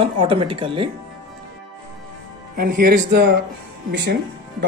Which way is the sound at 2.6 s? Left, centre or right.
Right.